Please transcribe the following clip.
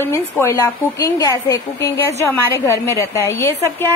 Means कोयला, cooking gas है, cooking gas जो हमारे घर में रहता है, ये सब क्या।